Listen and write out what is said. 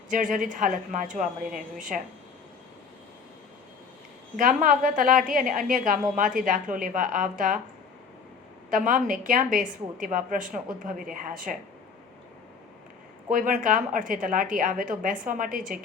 જર્જરિત હાલતમાં જોવા મળી રહ્યું છે. ગામમાં આવતા તલાટી અને અન્ય ગામોમાંથી દાખલો લેવા આવતા તમામને ક્યાં બેસવું તેવા પ્રશ્નો ઉદ્ભવી રહ્યા છે. કોઈપણ કામ અર્થે તલાટી આવે તો બેસવા માટે જગ્યા.